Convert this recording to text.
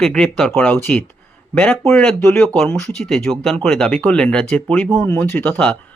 গ্রেপ্তার করা উচিত। ব্যারাকপুরের এক দলীয় কর্মসূচিতে যোগদান করে দাবি করলেন রাজ্যের পরিবহন মন্ত্রী তথা